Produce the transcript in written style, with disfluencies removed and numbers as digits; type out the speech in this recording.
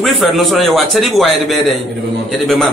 Wilfred no nso no, yɛwɔ akyɛde bi wɔ a yɛde bɛyɛ dɛn? Yɛde bɛma.